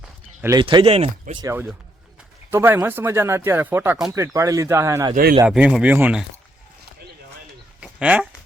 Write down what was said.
એટલે એ થઈ જાય ને પછી આવજો. તો ભાઈ, મસ્ત મજાના અત્યારે ફોટા કમ્પ્લીટ પાડી લીધા છે ને. આ જઈ લે ભીહું ભીહું ને હે.